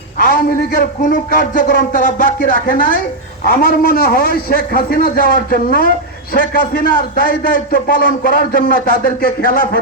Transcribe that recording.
আওয়ামী লীগের কোনো কার্যক্রম তারা বাকি রাখে নাই। আমার মনে হয় শেখ হাসিনা যাওয়ার জন্য, শেখ হাসিনার দায় দায়িত্ব পালন করার জন্য তাদেরকে খেলাফত।